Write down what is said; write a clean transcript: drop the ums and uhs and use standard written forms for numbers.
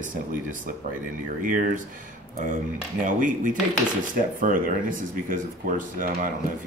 Simply just slip right into your ears. Now we take this a step further, and this is because, of course, I don't know if